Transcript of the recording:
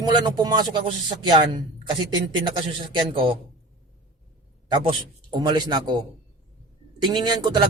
Mula nung pumasok ako sa sasakyan, kasi tintin na kasi yung sasakyan ko, tapos umalis na ako. Tiningnan ko talaga.